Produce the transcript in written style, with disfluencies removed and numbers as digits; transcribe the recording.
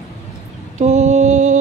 तू।